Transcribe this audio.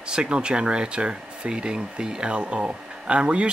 signal generator feeding the LO. And we're using